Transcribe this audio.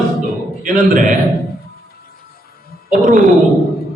ಅನಿಸ್ತು ಏನಂದ್ರೆ, ಅವರು.